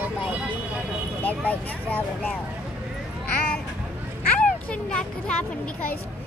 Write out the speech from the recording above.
They might travel now. And I don't think that could happen because